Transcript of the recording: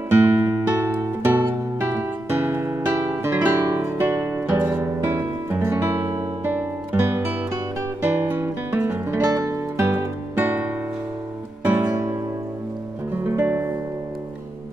(no speech)